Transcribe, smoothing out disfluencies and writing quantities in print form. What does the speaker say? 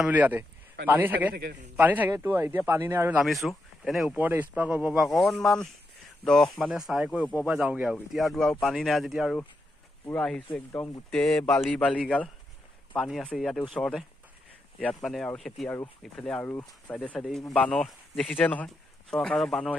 নামিলো। ইয়াতে পানী থাকে, পানী থাকে। তো এতিয়া পানী নাই আৰু নামিছোঁ। এনেই ওপৰতে স্প্ৰে কৰিব পৰা অকণমান দহ মানে চাই কৰি ওপৰৰ পৰা যাওঁগৈ আৰু। এতিয়াতো আৰু পানী নাই যেতিয়া আৰু পূৰা আহিছোঁ, একদম গোটেই বালি বালি গাল। পানী আছে ইয়াতে ওচৰতে। ইয়াত মানে আৰু খেতি আৰু ইফালে আৰু চাইডে চাইডে এইবোৰ বানৰ দেখিছে নহয়, চৰকাৰৰ বানৰ।